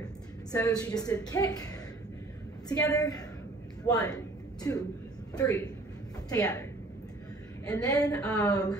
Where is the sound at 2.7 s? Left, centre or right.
Centre.